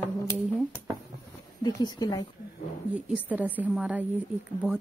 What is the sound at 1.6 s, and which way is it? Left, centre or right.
Speech, centre.